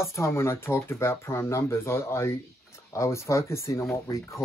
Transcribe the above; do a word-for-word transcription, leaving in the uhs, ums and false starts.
Last time when I talked about prime numbers, I, I, I was focusing on what we call